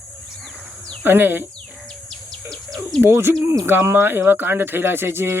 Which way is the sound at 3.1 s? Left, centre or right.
Right.